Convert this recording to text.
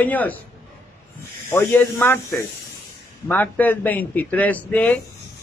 Niños, hoy es martes, martes 23 de